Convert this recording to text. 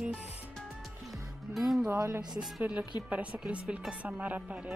Lindo, olha esse espelho aqui, parece aquele espelho que a Samara aparece.